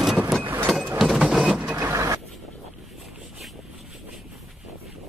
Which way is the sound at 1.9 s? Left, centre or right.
Right.